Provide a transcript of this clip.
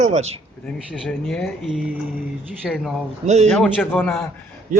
Wydaje mi się, że nie i dzisiaj no biało-czerwona.